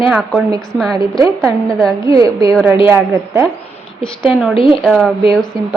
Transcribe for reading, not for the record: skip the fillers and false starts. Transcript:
ಹಾಕ್ಕೊಂಡು ಮಿಕ್ಸ್ ಮಾಡಿದರೆ ತಣ್ಣದಾಗಿ ಬೇವು ರೆಡಿ ಆಗುತ್ತೆ. ಇಷ್ಟೇ ನೋಡಿ, ಬೇವು ಸಿಂಪಲ್.